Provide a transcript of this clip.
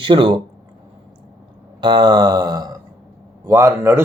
శిష్యులు వారు.